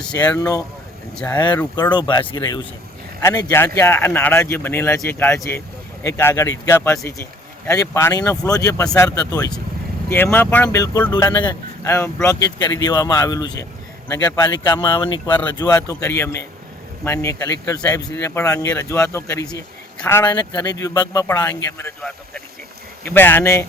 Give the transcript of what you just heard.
શહેરનો જાહેર ઉકરડો ભાસી રહ્યું છે અને જ્યાં ત્યાં આ નાળા જે બનેલા છે, એક આ છે, એક આગળ ઈદગાહ પાસે છે, ત્યાં જે પાણીનો ફ્લો જે પસાર થતો હોય છે તેમાં પણ બિલકુલ ડુલાને બ્લોકેજ કરી દેવામાં આવેલું છે. નગરપાલિકામાં અનેકવાર રજૂઆતો કરી અમે, માનનીય કલેક્ટર સાહેબશ્રીને પણ આ અંગે રજૂઆતો કરી છે. ખાણ અને ખનિજ વિભાગમાં પણ આ અંગે અમે રજૂઆતો કરી છે કે ભાઈ, આને.